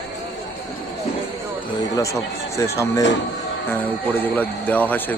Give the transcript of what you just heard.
তো এগুলো সব সে সামনে উপরে যেগুলো দেওয়া হয়।